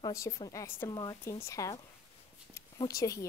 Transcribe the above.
Als je van Aston Martins houdt, moet je hier.